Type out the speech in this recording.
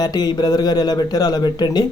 డైరెక్ట్గా ఈ బ్రదర్ గారు ఎలా పెట్టారో అలా పెట్టండి.